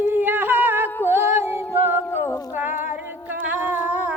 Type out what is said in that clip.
কইব গো কার।